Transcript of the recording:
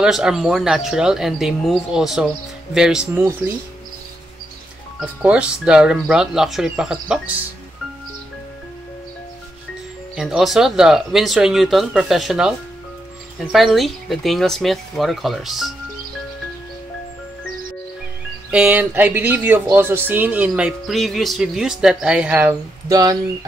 Colors are more natural and they move also very smoothly. Of course, the Rembrandt Luxury PocketBox. And also the Winsor & Newton Professional. And finally, the Daniel Smith Watercolors. And I believe you have also seen in my previous reviews that I have done